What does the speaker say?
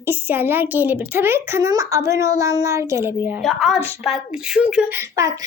İsteyenler gelebilir. Tabii kanalıma abone olanlar gelebilir. Ya abi bak, çünkü bak.